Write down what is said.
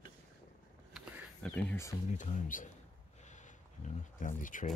I've been here so many times, you know, down these trails.